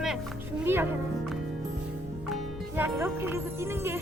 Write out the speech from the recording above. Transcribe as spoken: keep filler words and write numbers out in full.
준비 자세는 그냥 이렇게 이렇게 뛰는 게.